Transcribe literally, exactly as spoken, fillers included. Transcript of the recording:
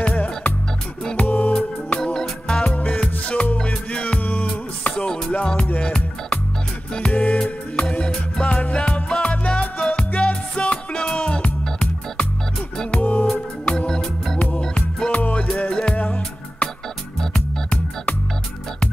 Whoa, whoa, I've been showing you so long, yeah. Yeah, yeah. Man, now, man, I go get so blue. Whoa, whoa, whoa, whoa, yeah, yeah.